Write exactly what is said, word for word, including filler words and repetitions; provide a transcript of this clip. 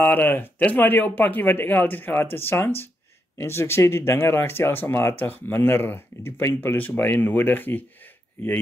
uh, dis maar die ou pakkie wat ek altyd gehad het saans. En soos ek sê, die dinge raak stelselmatig minder. Die pynpille is so baie nodig hier. Jy.